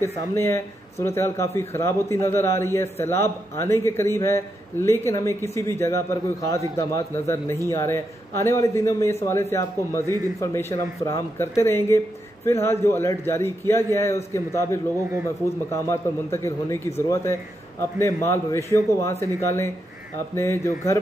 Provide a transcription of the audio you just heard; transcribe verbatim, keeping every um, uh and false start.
के सामने है। सूरत हाल काफ़ी ख़राब होती नज़र आ रही है, सैलाब आने के करीब है, लेकिन हमें किसी भी जगह पर कोई ख़ास इकदाम नज़र नहीं आ रहे हैं। आने वाले दिनों में इस हवाले से आपको मज़ीद इन्फॉर्मेशन हम फराहम करते रहेंगे। फ़िलहाल जो अलर्ट जारी किया गया है उसके मुताबिक लोगों को महफूज मकामात पर मुंतकिल होने की ज़रूरत है। अपने माल मवेशियों को वहाँ से निकालें, अपने जो घर।